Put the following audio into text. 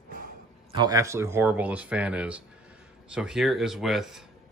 How absolutely horrible this fan is. So here is with